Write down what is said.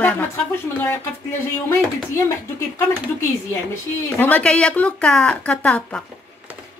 ما تخافوش منه، راه يبقى في الثلاجة يومين 3 أيام، ما حدو كيبقى ما حدو كيزيان، ماشي هما كياكلوا ك tapa.